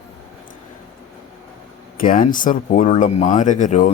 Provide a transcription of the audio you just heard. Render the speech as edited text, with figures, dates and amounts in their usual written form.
Cancer പോലുള്ള മാരക രോഗ.